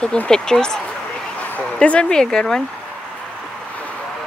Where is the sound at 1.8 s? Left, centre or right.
Left.